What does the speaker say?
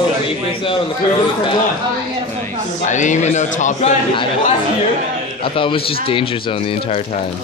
I didn't even know Top Gun had a theme. I thought it was just Danger Zone the entire time.